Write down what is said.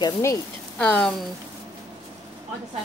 Neat. Like I said,